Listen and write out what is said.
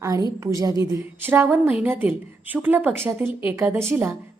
आणि पूजाविधी. श्रावण महिन्यातील शुक्ल पक्षातील एकादशीला.